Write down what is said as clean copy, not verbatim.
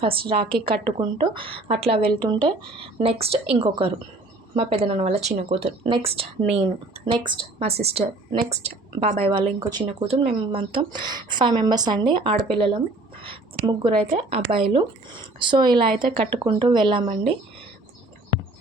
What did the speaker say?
First Rakhi కట్టుకుంటూ అట్లా వెళ్తుంటే నెక్స్ట్ ఇంకొకరు మా పెదనాన్న వాళ్ళ చిన్న కూతురు, నెక్స్ట్ నేను, నెక్స్ట్ మా సిస్టర్, నెక్స్ట్ బాబాయ్ వాళ్ళ ఇంకో చిన్న కూతురు. మేము మొత్తం 5 మెంబర్స్ అండి ఆడపిల్లలం, ముగ్గురు అయితే అబ్బాయిలు. సో ఇలా అయితే కట్టుకుంటూ వెళ్ళామండి.